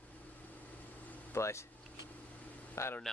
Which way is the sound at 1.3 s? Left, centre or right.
Left.